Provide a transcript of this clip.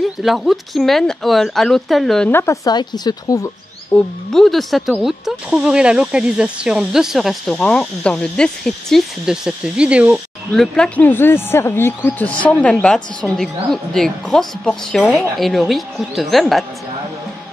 La route qui mène à l'hôtel Napasai qui se trouve au bout de cette route. Vous trouverez la localisation de ce restaurant dans le descriptif de cette vidéo. Le plat qui nous est servi coûte 120 bahts, ce sont des grosses portions et le riz coûte 20 bahts.